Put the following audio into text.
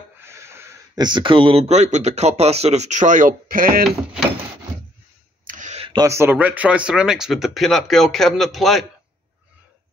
It's a cool little group with the copper sort of tray or pan. Nice little retro ceramics with the pin-up girl cabinet plate.